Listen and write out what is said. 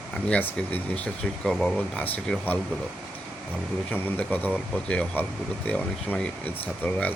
আমি আজকে যে জিনিসটা চেক করবো, ভার্সিটির হলগুলো সম্বন্ধে কথা বলবো। যে হলগুলোতে অনেক সময় ছাত্ররা